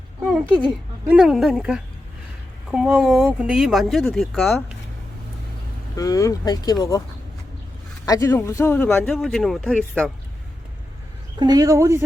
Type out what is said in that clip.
응, 웃기지? 맨날 온다니까. 고마워. 근데 얘 만져도 될까? 응, 맛있게 먹어. 아직은 무서워서 만져보지는 못하겠어. 근데 얘가 어디서